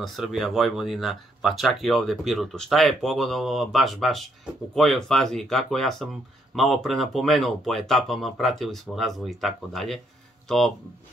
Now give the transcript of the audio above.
Srbija, Vojvodina, pa čak i ovde Pirotu. Šta je pogodovalo baš, u kojoj fazi i kako, ja sam malo pre napomenuo po etapama, pratili smo razvoj i tako dalje. To